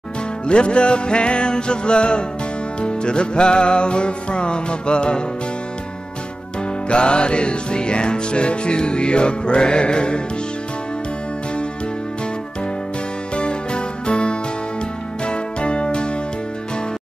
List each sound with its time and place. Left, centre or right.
0.5 s music: left
6.9 s music: left
13.4 s music: left